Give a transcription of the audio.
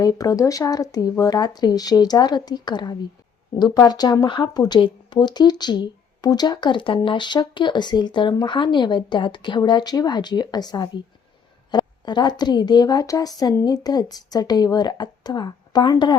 प्रदोषारती व रात्री शेजारती करावी. दुपारच्या महापूजेत पोथीची पूजा करताना शक्य असेल तर महानैवेद्यात घेवड्याची भाजी असावी. रात्री देवाच्या सन्निधीतच चटईवर अथवा पांढरा.